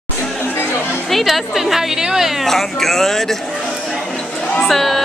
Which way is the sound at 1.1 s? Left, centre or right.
Centre.